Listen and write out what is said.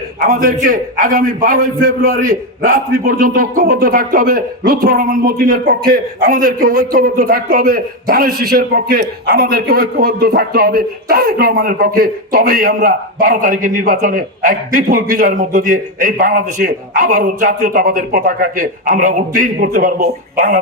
আমাদেরকে আগামী 12ই ফেব্রুয়ারি রাত্রি পর্যন্ত ঐক্যবদ্ধ থাকতে হবে। লুৎফর রহমান মতিনের পক্ষে আমাদেরকে ঐক্যবদ্ধ থাকতে হবে, ধানের শীষের পক্ষে আমাদেরকে ঐক্যবদ্ধ থাকতে হবে, তারেক রহমানের পক্ষে। তবেই আমরা 12 তারিখের নির্বাচনে এক বিপুল বিজয়ের মধ্য দিয়ে এই বাংলাদেশে আবারও জাতীয়তাবাদের পতাকাকে আমরা উড্ডীন করতে পারবো। বাংলা।